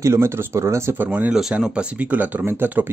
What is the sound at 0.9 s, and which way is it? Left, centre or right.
Speech, right.